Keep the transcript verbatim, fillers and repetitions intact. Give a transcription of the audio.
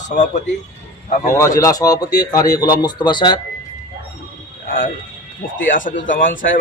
সভাপতি হাওড়া জেলা সভাপতি কারি গোলাম মুস্তফা স্যার। আর মুফতি আসাদুজ্জামান সাহেব।